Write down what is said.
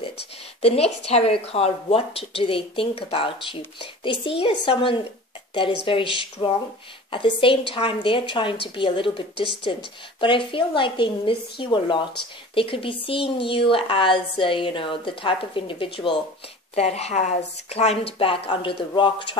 It. The next tarot card, what do they think about you? They see you as someone that is very strong. At the same time, they're trying to be a little bit distant, but I feel like they miss you a lot. They could be seeing you as, the type of individual that has climbed back under the rock,